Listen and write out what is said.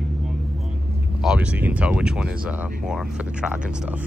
Obviously, you can tell which one is more for the track and stuff.